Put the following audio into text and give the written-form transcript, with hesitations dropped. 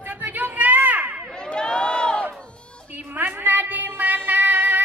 Setuju nggak? Setuju. Di mana di mana?